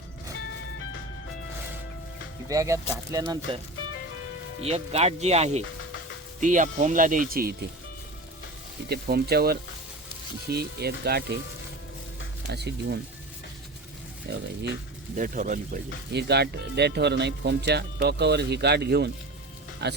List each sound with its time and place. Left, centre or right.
2.5 s speech: centre
4.6 s speech: right
8.9 s speech: right
12.5 s speech: right
14.3 s speech: right